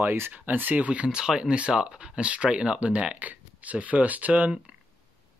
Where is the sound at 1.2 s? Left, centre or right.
Centre.